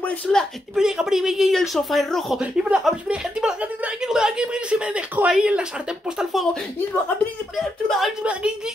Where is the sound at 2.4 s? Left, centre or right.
Right.